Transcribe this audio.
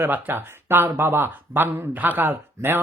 বাচ্চা, তার বাবা ঢাকার মেয়র।